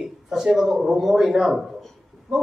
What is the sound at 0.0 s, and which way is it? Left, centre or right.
A man's voice, centre.